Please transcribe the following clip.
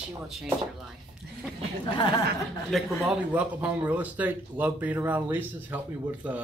She will change your life. Nick Grimaldi, Welcome Home Real Estate. Love being around Lisa's. Helped me with